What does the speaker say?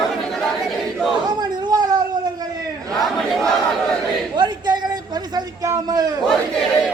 கிராம நிர்வாக அலுவலர்களின் கோரிக்கைகளை பரிசீலிக்காமல்.